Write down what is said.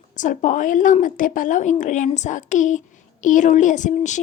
ಸ್ವಲ್ಪ ಆಯಿಲ್ನ ಮತ್ತು ಪಲಾವ್ ಇಂಗ್ರೀಡಿಯೆಂಟ್ಸ್ ಹಾಕಿ ಈರುಳ್ಳಿ, ಹಸಿಮೆಣ್ಸಿನ್ಕಾಯಿ.